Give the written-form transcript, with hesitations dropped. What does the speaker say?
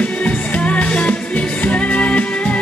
Rescatas mis sueños.